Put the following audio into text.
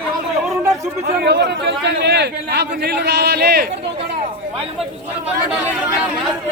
ఎవరున్నారు చూపించండి. ఎవరు తెలుసండి? నాకు నీళ్లు రావాలి.